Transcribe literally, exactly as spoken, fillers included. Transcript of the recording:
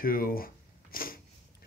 Two.